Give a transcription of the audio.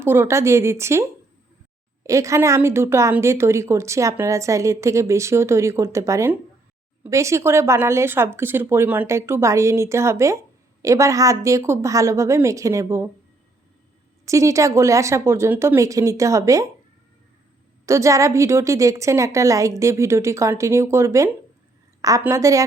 পুরোটা দিয়ে দিচ্ছি। এখানে আমি দুটো আম দিয়ে তৈরি করছি, আপনারা চাইলে এর থেকে বেশিও তৈরি করতে পারেন। বেশি করে বানালে সব কিছুর পরিমাণটা একটু বাড়িয়ে নিতে হবে। এবার হাত দিয়ে খুব ভালোভাবে মেখে নেব। চিনিটা গলে আসা পর্যন্ত মেখে নিতে হবে। তো যারা ভিডিওটি দেখছেন একটা লাইক দিয়ে ভিডিওটি কন্টিনিউ করবেন। আপনাদের।